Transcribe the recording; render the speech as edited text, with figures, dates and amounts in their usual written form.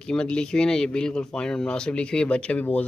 कीमत लिखी हुई ना, ये बिल्कुल फाइनल मुनासिब लिखी हुई है। बच्चा भी बहुत।